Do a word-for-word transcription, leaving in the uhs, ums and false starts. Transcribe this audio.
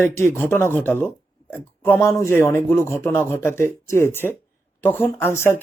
একটি ঘটনা ঘটালো, ক্রমানুযায়ী অনেকগুলো ঘটনা ঘটাতে চেয়েছে, তখন আনসার।